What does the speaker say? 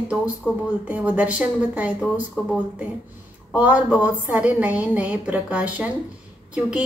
तो उसको बोलते हैं, वो दर्शन बताए तो उसको बोलते हैं। और बहुत सारे नए नए प्रकाशन, क्योंकि।